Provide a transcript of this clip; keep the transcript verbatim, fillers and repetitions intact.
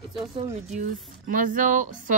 It also reduces muscle.